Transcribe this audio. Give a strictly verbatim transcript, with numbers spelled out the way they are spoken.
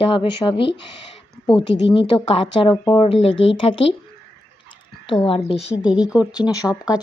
হবে সবই। প্রতিদিনই তো কাচার ওপর লেগেই থাকি, তো আর বেশি দেরি করছি না, সব কাজ।